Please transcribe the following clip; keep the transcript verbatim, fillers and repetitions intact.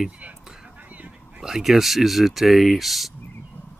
I guess, is it a